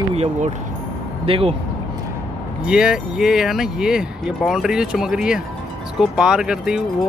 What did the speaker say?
हुई है बोट। देखो ये है ना, ये बाउंड्री जो चमक रही है, इसको पार करते ही वो।